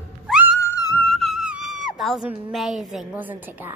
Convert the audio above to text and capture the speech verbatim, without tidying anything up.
That was amazing, wasn't it, guys?